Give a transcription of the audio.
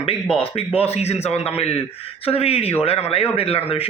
Bigg Boss season 7 Tamil. So இந்த வீடியோவில் நம்ம லைவ் அப்டேட்டில் நடந்த விஷயம்.